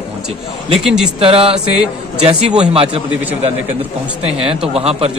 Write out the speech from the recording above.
पहुंचे। लेकिन जिस तरह से जैसी वो हिमाचल प्रदेश विश्वविद्यालय के अंदर पहुंचते हैं तो वहां पर जो